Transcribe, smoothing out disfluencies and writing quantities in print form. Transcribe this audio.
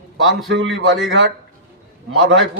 Panshiuli Balighat, Madhaipur.